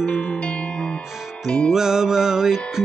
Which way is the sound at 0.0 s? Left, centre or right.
Left.